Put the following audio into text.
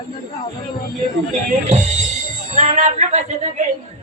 না না, আপনি বেঁচে থাকেন।